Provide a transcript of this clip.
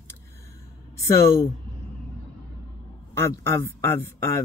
So I've